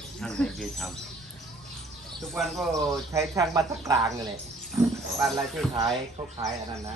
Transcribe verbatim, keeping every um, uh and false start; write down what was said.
ช่างไหนเคยท ทุกวันก็ใช้ช่างบ้านตะกลางนี่แหละ บ้านอะไรที่ขายเขาขายอันนั้นนะ